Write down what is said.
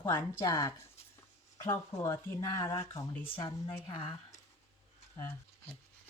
ขวัญจาก ครอบครัวที่น่ารักของดิฉันนะคะ